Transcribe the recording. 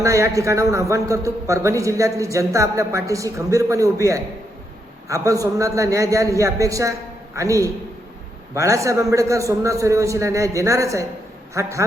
या ठिकाणाहून आव्हान करतो, परभणी जिल्ह्यातली जनता आपल्या पाठीशी खंबीरपणे उभी आहे. आपण सोमनाथला न्याय द्याल ही अपेक्षा आणि बाळासाहेब आंबेडकर सोमनाथ सूर्यवंशीला न्याय देणारच आहे हा ठाम.